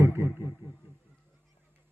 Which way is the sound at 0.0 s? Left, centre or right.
Right.